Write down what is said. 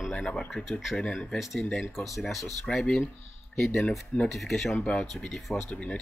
Online about crypto trading and investing, then consider subscribing. Hit the notification bell to be the first to be notified.